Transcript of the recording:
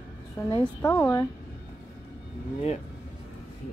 It's from their store. Yeah.